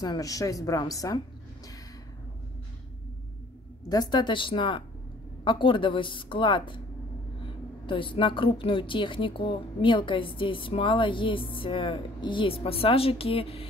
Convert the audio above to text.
Номер 6 Брамса. Достаточно аккордовый склад, то есть на крупную технику, мелкой здесь мало, есть пассажики.